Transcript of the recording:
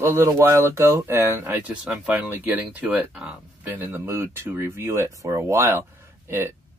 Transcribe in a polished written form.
A little while ago, and I'm finally getting to it. Been in the mood to review it for a while. It